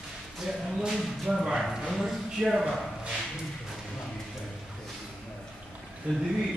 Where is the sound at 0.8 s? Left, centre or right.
Centre.